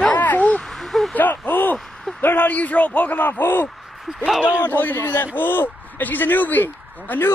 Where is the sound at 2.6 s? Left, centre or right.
Left.